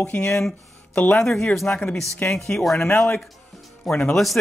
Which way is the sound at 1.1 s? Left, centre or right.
Centre.